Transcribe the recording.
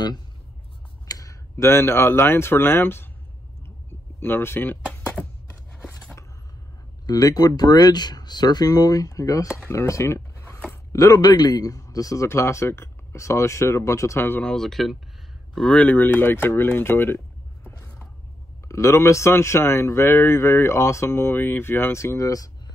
Then Lions for Lambs. Never seen it. Liquid Bridge, surfing movie, I guess. Never seen it. Little Big League. This is a classic. I saw this shit a bunch of times when I was a kid. Really, really liked it. Really enjoyed it. Little Miss Sunshine. Very, very awesome movie. If you haven't seen this.